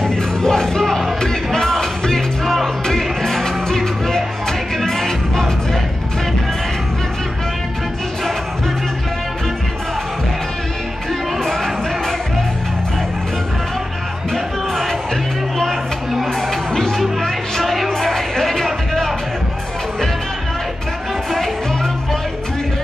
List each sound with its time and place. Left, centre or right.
0.0 s music: centre
2.4 s music: centre
11.4 s music: centre
14.3 s music: centre
16.3 s music: centre
17.2 s music: centre